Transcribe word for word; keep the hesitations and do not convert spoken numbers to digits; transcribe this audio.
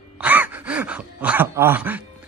啊啊。